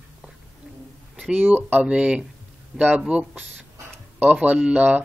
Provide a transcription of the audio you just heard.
Threw away the books of Allah.